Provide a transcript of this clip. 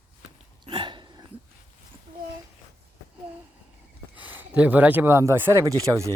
Ty uważajcie, bo wam serek będzie chciał zjeść.